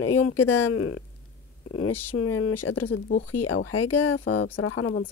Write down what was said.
يوم كده مش قادرة تطبخي أو حاجة، فبصراحة أنا.